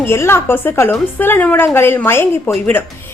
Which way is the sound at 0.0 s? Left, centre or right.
Left.